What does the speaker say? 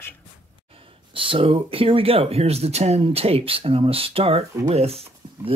So here we go. Here's the 10 tapes, and I'm going to start with